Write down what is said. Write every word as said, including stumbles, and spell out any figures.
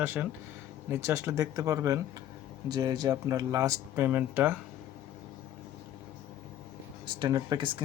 আসেন, নিচে আসলে দেখতে পারবেন যে যে আপনার লাস্ট পেমেন্টটা স্ট্যান্ডার্ড প্যাকেজ।